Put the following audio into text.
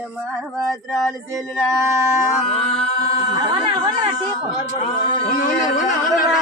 మానవాత్రాలు చెల్లులా.